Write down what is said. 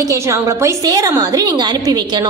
அவங்கள போய் சேர மாதிரி நீங்க அனுப்பி வைக்கணும்.